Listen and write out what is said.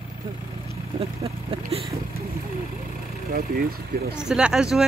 شفت الأجواء.